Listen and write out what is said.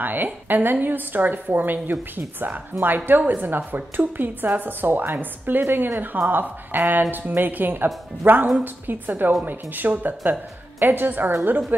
And then you start forming your pizza. My dough is enough for 2 pizzas, so I'm splitting it in half and making a round pizza dough, making sure that the edges are a little bit